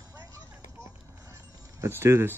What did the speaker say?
Let's do this.